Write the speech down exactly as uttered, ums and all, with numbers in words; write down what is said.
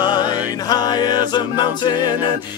High as a mountain and